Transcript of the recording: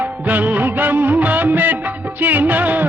గంగమ్మ మెచ్చిన.